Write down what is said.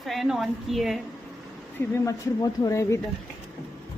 Fan on किए है, फिर भी मच्छर बहुत हो रहे हैं अभी इधर।